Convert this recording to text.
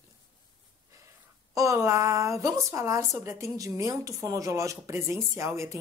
Olá, vamos falar sobre atendimento fonoaudiológico presencial e